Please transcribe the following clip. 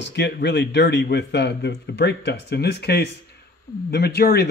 Get really dirty with the brake dust. In this case, the majority of